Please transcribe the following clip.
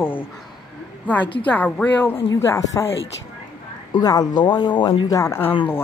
Like, you got real and you got fake. You got loyal and you got unloyal.